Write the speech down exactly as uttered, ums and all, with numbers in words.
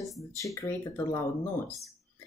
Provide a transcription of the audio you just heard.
That she created a loud noise.